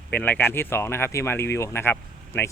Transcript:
เป็นรายการที่2นะครับที่มารีวิวนะครับใน